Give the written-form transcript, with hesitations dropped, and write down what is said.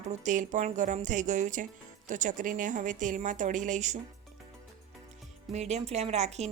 આપણું તેલ પણ ગરમ થઈ ગયું છે, તો ચકરીને હવે તેલમાં તળી લઈશું. મીડિયમ ફ્લેમ રાખીને.